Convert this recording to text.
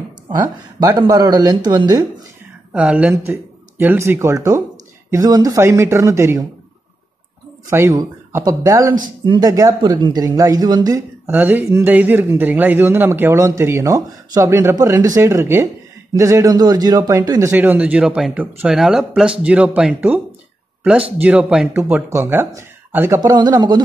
Bottom பாரோட length வந்து length L equal to இது வந்து 5 மீட்டர்னு தெரியும், 5. அப்போ பேலன்ஸ் இந்த கேப் இருக்குங்க தெரியுங்களா, இது வந்து அதாவது இந்த இது இருக்குங்க தெரியுங்களா, இது வந்து நமக்கு எவ்வளோன்னு தெரியணும். ஸோ அப்படின்றப்ப ரெண்டு சைடு இருக்குது, இந்த சைடு வந்து ஒரு 0.2, இந்த சைடு வந்து 0.2. ஸோ அதனால் ப்ளஸ் 0.2 ப்ளஸ் 0.2 போட்டுக்கோங்க. அதுக்கப்புறம் வந்து நமக்கு வந்து